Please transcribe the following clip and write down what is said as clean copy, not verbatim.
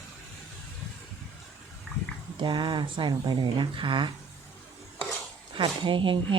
จ้าใส่ลงไปเลยนะคะ ผัดให้แห้งๆ